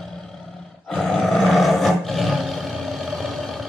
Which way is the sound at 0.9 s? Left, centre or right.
Centre.